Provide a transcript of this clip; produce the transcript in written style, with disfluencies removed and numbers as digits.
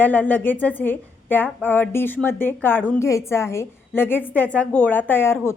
त्याला लगेचच हे त्या डिशमध्ये काढून घ्यायचं आहे. लगेच त्याचा गोळा तयार होतो.